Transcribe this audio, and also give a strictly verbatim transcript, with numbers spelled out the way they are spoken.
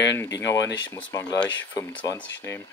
Ging aber nicht, muss man gleich fünfundzwanzig nehmen.